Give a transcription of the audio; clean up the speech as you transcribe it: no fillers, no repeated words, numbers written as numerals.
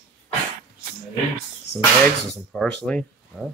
Some eggs. Some eggs and some parsley.